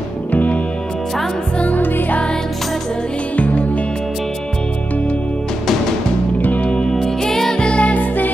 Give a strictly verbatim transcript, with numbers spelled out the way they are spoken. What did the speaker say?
Und tanzen wie ein Schmetterling. Die Erde lässt